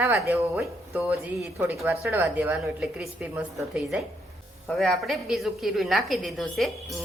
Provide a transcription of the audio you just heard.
ખાવા દેવો હોય તો હજી થોડીક વાર ચડવા દેવાનું, એટલે ક્રિસ્પી મસ્ત થઈ જાય. હવે આપણે બીજું ખીરું નાખી દીધું છે.